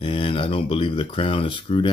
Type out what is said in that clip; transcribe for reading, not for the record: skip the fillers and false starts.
And I don't believe the crown is screw down.